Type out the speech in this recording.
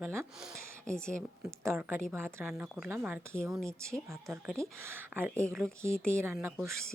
এই যে তরকারি ভাত রান্না করলাম আর খেয়েও নিচ্ছি ভাত তরকারি। আর এগুলো কী দিয়ে রান্না করছি।